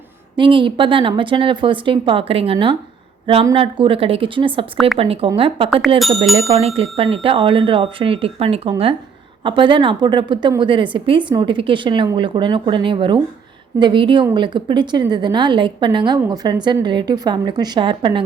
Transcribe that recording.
நீங்கள் இப்போ தான் நம்ம சேனலை ஃபர்ஸ்ட் டைம் பார்க்குறீங்கன்னா ராம்நாட் கூரை கடை கிச்சனை சப்ஸ்கிரைப் பண்ணிக்கோங்க. பக்கத்தில் இருக்க பெல் ஐக்கானை கிளிக் பண்ணிவிட்டு ஆல்ன்ற ஆப்ஷனை டிக் பண்ணிக்கோங்க. அப்போ தான் நான் போடுற புத்தம் புது ரெசிபீஸ் நோட்டிஃபிகேஷனில் உங்களுக்கு உடனுக்குடனே வரும். இந்த வீடியோ உங்களுக்கு பிடிச்சிருந்ததுன்னா லைக் பண்ணுங்கள். உங்கள் friends and relative ஃபேமிலிக்கும் ஷேர் பண்ணுங்கள்.